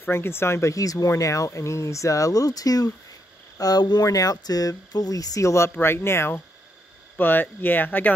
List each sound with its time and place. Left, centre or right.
0.0 s speech: left
5.7 s speech: left